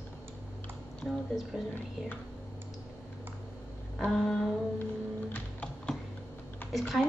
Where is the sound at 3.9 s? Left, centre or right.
Centre.